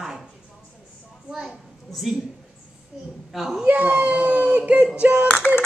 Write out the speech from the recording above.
Y. Z. C. Oh, Yay! Good job.